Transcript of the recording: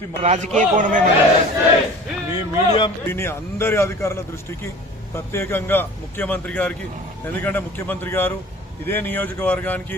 రాజకీయ కోణమే. మీ మీడియా దీన్ని అందరి అధికారుల దృష్టికి, ప్రత్యేకంగా ముఖ్యమంత్రి గారికి, ఎందుకంటే ముఖ్యమంత్రి గారు ఇదే నియోజకవర్గానికి.